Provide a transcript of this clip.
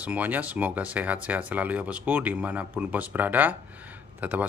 Semuanya semoga sehat-sehat selalu ya bosku, dimanapun bos berada. Tetap.